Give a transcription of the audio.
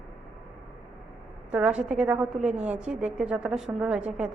তো রসের থেকে দেখো তুলে নিয়েছি, দেখতে যতটা সুন্দর হয়েছে খেতে।